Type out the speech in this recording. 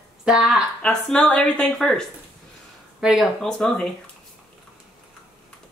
Stop. I smell everything first. Ready to go. I don't smell anything.